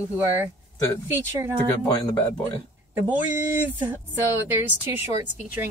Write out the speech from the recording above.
Who are featured on the good boy and the bad boy. The boys! So there's two shorts featuring